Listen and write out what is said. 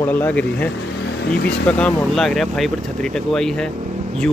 लाग रही है। ये भी इस पर काम होने लग रहा है, फाइबर छतरी टकवाई है।